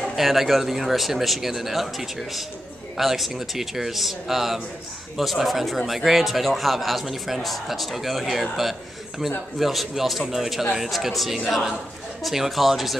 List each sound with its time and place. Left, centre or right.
0.1 s speech: centre